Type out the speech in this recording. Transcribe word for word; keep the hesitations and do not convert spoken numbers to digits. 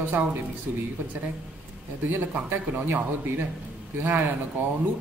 Sau để mình xử lý cái phần xê ét ét. Thứ nhất là khoảng cách của nó nhỏ hơn tí này, thứ hai là nó có nút.